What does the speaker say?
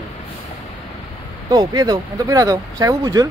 Tuh, piye tuh? Untuk pira tuh? 1000 punjul?